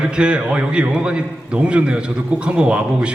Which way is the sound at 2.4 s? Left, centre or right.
Centre.